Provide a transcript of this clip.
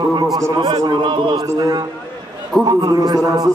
Başkanımız Sayın Orhan Turaçlı'yı Kunduz Güreş Terası.